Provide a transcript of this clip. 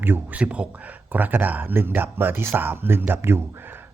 W 16 กรกฎาคม1ดับมาที่ 3 1 W